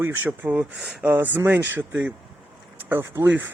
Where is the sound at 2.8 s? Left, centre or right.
Right.